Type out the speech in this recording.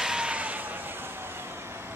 (no speech)